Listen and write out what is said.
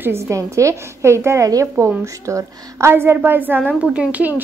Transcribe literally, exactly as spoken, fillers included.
prezidenti Heydər Əliyev olmuşdur. Azərbaycanın bugünkü